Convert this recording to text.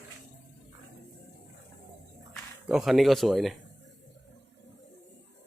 โอ้คันนี้ก็สวยเนี่ย